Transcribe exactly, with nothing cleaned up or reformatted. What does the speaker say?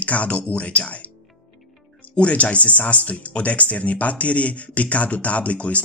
Pikado uređaj. Uređaj se sastoji od eksterne baterije, Pikado tabli koju smo